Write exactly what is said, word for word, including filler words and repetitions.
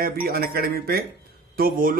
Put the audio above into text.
अभी अनअकैडमी पे, तो वो।